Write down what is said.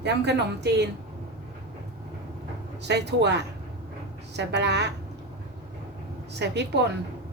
ยำขนมจีน ใส่ถั่ว ใส่ปลาร้า ใส่พริกป่น